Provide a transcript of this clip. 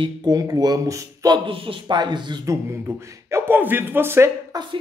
E concluamos todos os países do mundo. Eu convido você a ficar.